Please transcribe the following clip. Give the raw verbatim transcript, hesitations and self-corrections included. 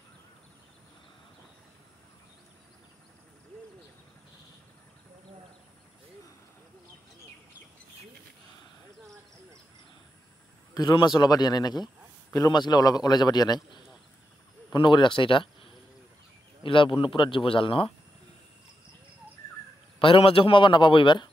বিলৰ মাছ ওলাব দিয়া নাই নেকি? বিলৰ মাছগিলা ওলাব ওলাই যাব দিয়া নাই, বন্ধ কৰি ৰাখছে। এতিয়া এইগিলা বন্ধ পূৰা দিব জাল নহয়, বাহিৰৰ মাছ যে সোমাব নাপাব এইবাৰ।